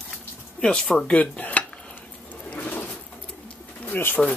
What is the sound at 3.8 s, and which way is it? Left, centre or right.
Speech, left.